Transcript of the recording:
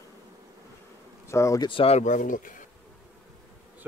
So I'll get started, we'll have a look.